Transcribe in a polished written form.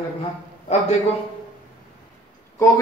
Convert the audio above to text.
हाँ, अब देखो।